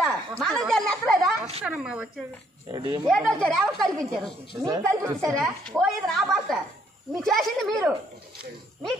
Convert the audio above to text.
మానవ మెత్తలేదా? ఏటొచ్చారు? ఎవరు కల్పించారు? మీకు కల్పించారా? పోయేది నా భర్త, మీ చేసింది మీరు. మీకు.